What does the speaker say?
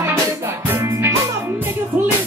Hold up, nigga, please.